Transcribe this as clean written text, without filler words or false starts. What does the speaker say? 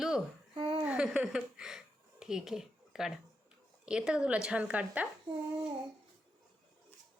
ठीक आहे, काढ. येतं का तुला छान काढता?